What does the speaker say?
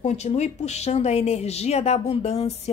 Continue puxando a energia da abundância.